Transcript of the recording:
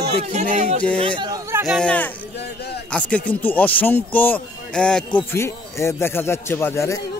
দেখি নেই যে আজকে কিন্তু অসংখ্য কপি দেখা যাচ্ছে বাজারে।